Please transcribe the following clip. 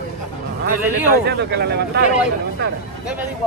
Que le dijo que la levantara, que la levantara. ¿Qué me dijo?